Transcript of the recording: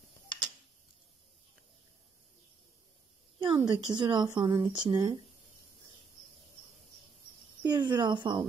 Yandaki zürafanın içine bir zürafa.